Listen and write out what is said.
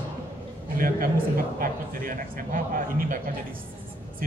Melihat kamu sempat takut jadi anak SMA, apa ini bakal jadi